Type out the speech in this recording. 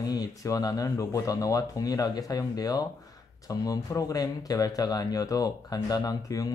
지원하는 로봇 언어와 동일하게 사용되어 전문 프로그램 개발자가 아니어도 간단한 교육.